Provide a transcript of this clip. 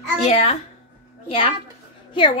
Yeah. Yeah. Here.